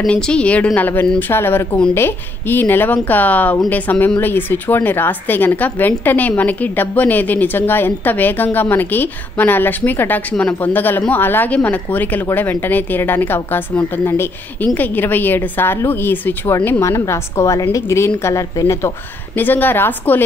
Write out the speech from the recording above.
నుంచి 7:40 నిమిషాల వరకు ఉండే ఈ నెలవంక ఉండే సమయంలో ఈ స్విచ్ బోర్డ్ని రాస్తే గనక వెంటనే మనకి డబ్బు అనేది నిజంగా ఎంత వేగంగా మనకి మన లక్ష్మీ కటాక్షం మనం పొందగలమో అలాగే మన కోరికలు కూడా వెంటనే తీరడానికి అవకాశం ఉంటుందండి. ఇంకా 27 సార్లు ఈ స్విచ్ బోర్డ్ని మనం రాసుకోవాలండి గ్రీన్ కలర్ పెన్నుతో. నిజంగా రాసుకోలే.